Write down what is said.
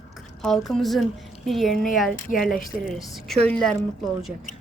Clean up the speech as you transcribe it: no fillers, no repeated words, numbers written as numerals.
Halkımızın bir yerine yerleştiririz. Köylüler mutlu olacak.